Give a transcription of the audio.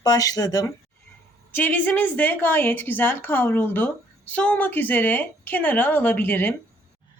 Başladım. Cevizimiz de gayet güzel kavruldu. Soğumak üzere kenara alabilirim.